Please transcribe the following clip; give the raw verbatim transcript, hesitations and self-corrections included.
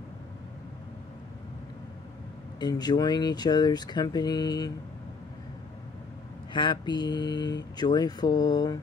Enjoying each other's company, happy, joyful.